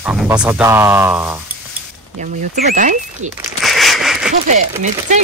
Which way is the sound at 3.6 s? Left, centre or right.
Centre.